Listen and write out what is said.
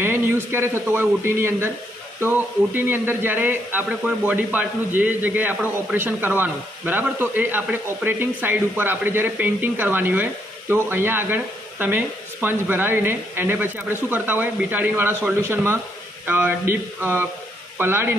Main use ક્યારે થતો હોય ઓટીની અંદર? તો ઓટીની અંદર જ્યારે આપણે કોઈ બોડી પાર્ટનું જે જગ્યાએ આપણે ઓપરેશન કરવાનું, બરાબર, તો એ આપણે ઓપરેટિંગ સાઈડ ઉપર આપણે જ્યારે પેઇન્ટિંગ કરવાની હોય તો અહીંયા આગળ તમે સ્પંજ ભરાવીને એને પછી આપણે શું કરતા હોય, બીટાડીનવાળા સોલ્યુશનમાં ડીપ પલાળીને.